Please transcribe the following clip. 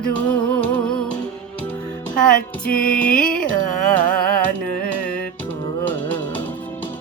받지 않을 것.